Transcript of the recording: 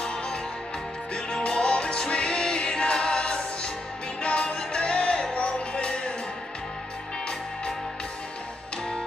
Build a wall between us. We know that they won't win.